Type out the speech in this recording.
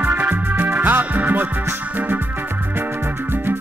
How much?